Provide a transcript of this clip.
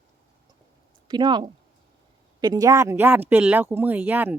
พี่น้อง เป็นย้าน ย้านเป็นแล้วคุมื้อนี้ย้าน